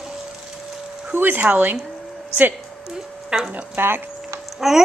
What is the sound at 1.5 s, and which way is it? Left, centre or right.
Speech, right.